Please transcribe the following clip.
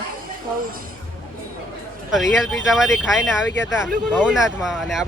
Real પીઝામાંથી ખાઈને આવી ગયા હતા ભવનાથમાં અને.